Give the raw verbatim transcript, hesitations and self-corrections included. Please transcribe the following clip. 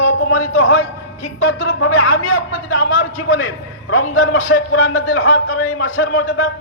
অপমানিত হয়, ঠিক তদ্রূপভাবে আমি আপনার যদি আমার জীবনে রমজান মাসে কোরআন নাযিল হওয়ার কারণে এই মাসের মর্যাদা।